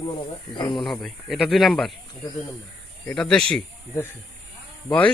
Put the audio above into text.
2 মণ হবে। এটা 2 নাম্বার। এটা 2 নম্বর। এটা দেশি? দেশি। বয়স?